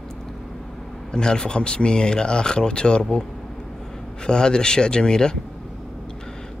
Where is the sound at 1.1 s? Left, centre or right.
Centre.